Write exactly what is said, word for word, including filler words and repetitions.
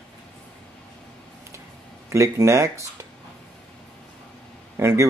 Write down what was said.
Click next and give.